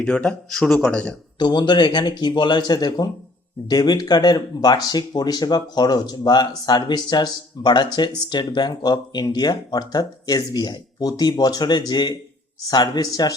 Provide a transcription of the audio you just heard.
ভিডিওটা শুরু করা যাক। তো বন্ধুরা, এখানে কি বলা হয়েছে দেখুন, ডেবিট কার্ডের বার্ষিক পরিষেবা খরচ বা সার্ভিস চার্জ বাড়াচ্ছে state bank of India অর্থাৎ এসবিআই। প্রতি বছরে যে সার্ভিস চার্জ